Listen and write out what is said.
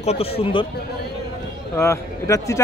কত সুন্দর। এটা।